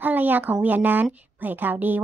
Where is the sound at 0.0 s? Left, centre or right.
Right.